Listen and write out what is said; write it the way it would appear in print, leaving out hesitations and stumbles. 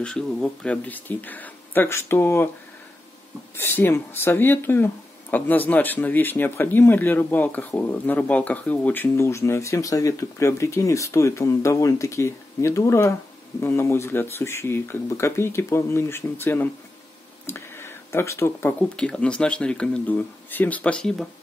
Решил его приобрести. Так что всем советую. Однозначно вещь необходимая для рыбалках, на рыбалках и очень нужная. Всем советую к приобретению. Стоит он довольно-таки недорого, но, на мой взгляд, сущие как бы копейки по нынешним ценам. Так что к покупке однозначно рекомендую. Всем спасибо.